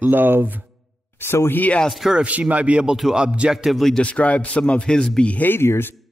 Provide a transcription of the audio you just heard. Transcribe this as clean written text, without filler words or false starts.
Love. So he asked her if she might be able to objectively describe some of his behaviors.